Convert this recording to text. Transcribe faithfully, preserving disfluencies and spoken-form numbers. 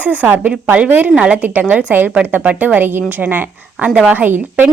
சார்பில் பல்வேறு நலத்திட்டங்கள் செயல்படுத்தப்பட்டு வருகின்றன. அந்த வகையில் பெண்.